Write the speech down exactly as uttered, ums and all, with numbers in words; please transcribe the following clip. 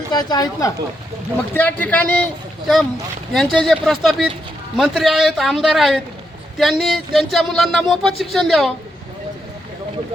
जायचं आहेत ना, मग त्या ठिकाणी त्या यांचे जे प्रस्थापित मंत्री आहेत, आमदार आहेत, त्यांनी त्यांच्या मुलांना मोफत शिक्षण द्यावं.